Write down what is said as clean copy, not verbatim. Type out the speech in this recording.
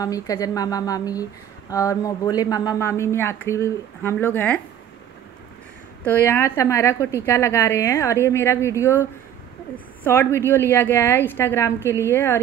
मामी, कजन मामा मामी और बोले मामा मामी में आखिरी हम लोग हैं। तो यहाँ समायरा को टीका लगा रहे हैं और ये मेरा video short video लिया गया है इंस्टाग्राम के लिए। और।